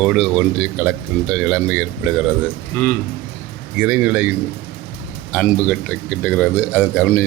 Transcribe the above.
ஒன்றி கலக்கின்ற நிலைமை ஏற்படுகிறது. இறைநிலையின் அன்பு கிட்டுகிறது. அதன் கருணை.